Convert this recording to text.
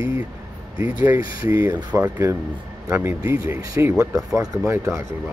DJC and fucking, I mean DJC, what the fuck am I talking about?